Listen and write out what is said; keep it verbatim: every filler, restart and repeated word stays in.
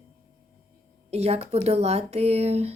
Як подолати.